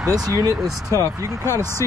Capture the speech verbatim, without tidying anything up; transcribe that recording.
This unit is tough. You can kind of see.